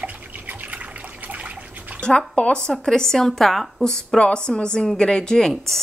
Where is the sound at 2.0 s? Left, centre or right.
Centre.